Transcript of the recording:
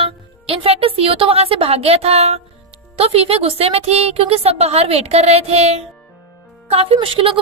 In fact CEO तो वहाँ से भाग गया था। तो फीफे गुस्से में थी क्योंकि सब बाहर वेट कर रहे थे। काफी मुश्किलों के।